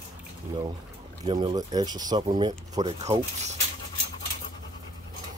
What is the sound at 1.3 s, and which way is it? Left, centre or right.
Speech, right.